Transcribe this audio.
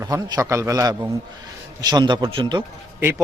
হন সকালবেলা এবং সন্ধ্যা পর্যন্ত। এই।